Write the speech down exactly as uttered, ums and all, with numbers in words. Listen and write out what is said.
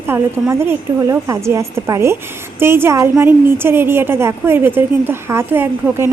তাহলে তোমাদের একটু হলেও কাজে আসতে পারে। তো এই যে আলমারির নিচের এরিয়াটা দেখো, এর ভেতরে কিন্তু হাতও এক ঢোকে না।